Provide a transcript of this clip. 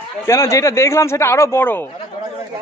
কেন, যেটা দেখলাম সেটা আরো বড়।